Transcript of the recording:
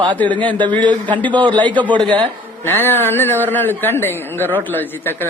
பாத்துக்கிடுங்க. இந்த வீடியோக்கு கண்டிப்பா ஒரு லைக்கை போடுங்க. நான் அண்ணன் ஒரு நாள் கண்டேன் அங்க ரோட்ல வச்சு சக்கரை.